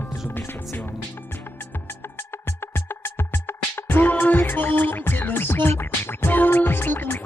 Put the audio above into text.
Soddisfazioni.